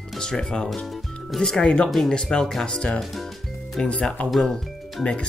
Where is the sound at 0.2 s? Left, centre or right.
Centre.